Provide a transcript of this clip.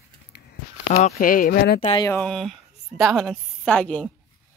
Okay, meron tayong dahon ng saging.